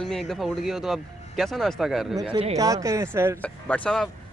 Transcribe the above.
में एक दफ़ा उठ गए हो तो अब कैसा नाश्ता कर रहे हो यार? फिर क्या करें सर? भट्ट साहब, आप।